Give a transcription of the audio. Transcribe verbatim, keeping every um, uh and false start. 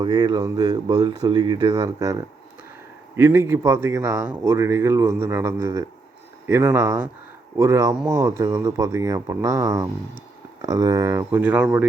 வகையில் வந்து பதில் சொல்லிக்கிட்டே தான் இருக்கார். இன்றைக்கி பார்த்தீங்கன்னா ஒரு நிகழ்வு வந்து நடந்தது. என்னென்னா, ஒரு அம்மா ஒருத்தவங்க வந்து பார்த்தீங்க அப்படின்னா, அதை கொஞ்ச நாள் முன்னாடி.